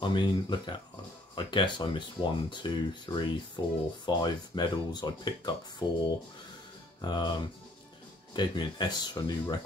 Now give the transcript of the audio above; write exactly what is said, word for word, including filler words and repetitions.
I mean, look at, I guess I missed one, two, three, four, five medals. I picked up four. Um, gave me an S for new record.